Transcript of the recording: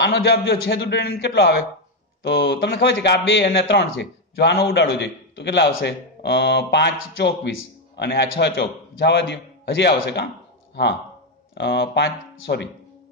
આનો જવાબ જો છેદ ઉડાડીને કેટલો આવે? તો તમને ખબર છે કે આ 2 અને 3 છે. જો આનો ઉડાડવો જોઈએ તો કેટલા આવશે? 5 ચોક 20 અને આ 6 ચોક, જવા દો, હજી આવશે કાં? હા, 5, સોરી.